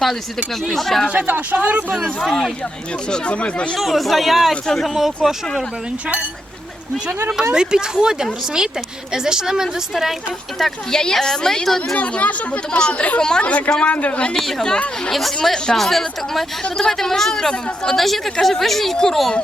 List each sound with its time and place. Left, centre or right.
0.7 s a woman's voice: centre
1.1 s speech: right
3.1 s speech: left
3.8 s a woman's voice: centre
4.9 s a woman's voice: centre
7.5 s a woman's voice: centre
10.6 s a woman's voice: centre
11.9 s a woman's voice: left; by 19.3 s centre